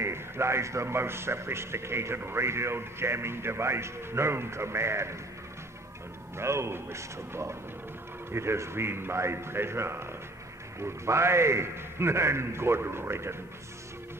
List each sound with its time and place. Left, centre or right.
0.0 s a man's voice: right
6.3 s a man's voice: right